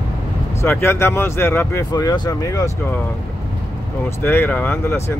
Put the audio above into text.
So, aquí andamos de Rápido y Furioso, amigos, con ustedes grabándolo, haciendo.